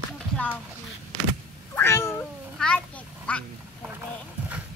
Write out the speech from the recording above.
Target.